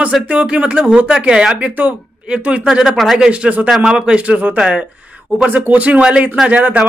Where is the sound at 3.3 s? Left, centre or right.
Right.